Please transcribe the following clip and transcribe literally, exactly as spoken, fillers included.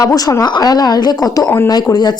বাবুসোনা আড়ালে আড়ালে কত অন্যায় করে যাচ্ছে।